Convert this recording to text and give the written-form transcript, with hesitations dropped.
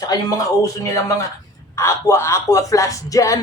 Tsaka yung mga uso nilang mga aqua aqua flash dyan.